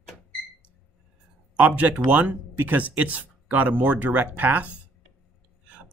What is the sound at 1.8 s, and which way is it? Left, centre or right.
Speech, right.